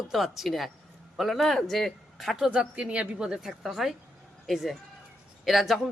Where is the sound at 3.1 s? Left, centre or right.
Centre.